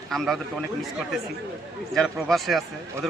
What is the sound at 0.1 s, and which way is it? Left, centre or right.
Speech, centre.